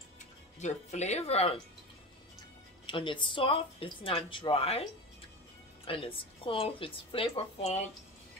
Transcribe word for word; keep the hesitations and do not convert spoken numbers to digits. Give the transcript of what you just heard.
The flavor, and it's soft, it's not dry, and it's cold, it's flavorful.